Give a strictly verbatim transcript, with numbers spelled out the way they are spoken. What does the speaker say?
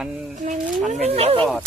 มันมันไม่เหลือก็